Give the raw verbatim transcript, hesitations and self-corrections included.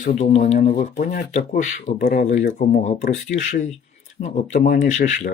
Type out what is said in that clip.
Усвідомлення нових понять також обирали якомога простіший, ну, оптимальніший шлях.